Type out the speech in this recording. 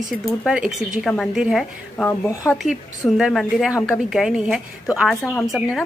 इसी दूर पर एक शिव जी का मंदिर है, बहुत ही सुंदर मंदिर है, हम कभी गए नहीं हैं, तो आज हम सब ने ना।